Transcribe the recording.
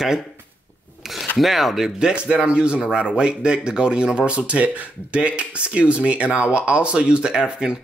Okay. Now, the decks that I'm using, the Rider Waite deck, the Golden Universal deck, excuse me, and I will also use the African